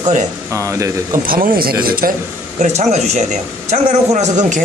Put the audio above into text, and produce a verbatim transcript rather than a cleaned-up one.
꺼내. 아, 네네. 그럼 파먹는 게 생기겠죠? 네네네. 그래서 잠가 주셔야 돼요. 잠가 놓고 나서 그럼.